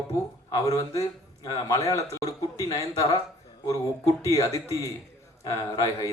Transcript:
அவர் வந்து மலையாளத்தில் ஒரு குட்டி நயன்தாரா, ஒரு குட்டி அதித்தி ராய்.